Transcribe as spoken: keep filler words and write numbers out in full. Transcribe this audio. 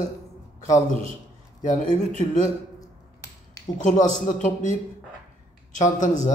kaldırır. Yani öbür türlü bu kolu aslında toplayıp çantanıza